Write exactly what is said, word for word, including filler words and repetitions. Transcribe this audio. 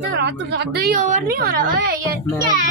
रात रात ही ओवर नहीं हो रहा। ओए ये। मैं।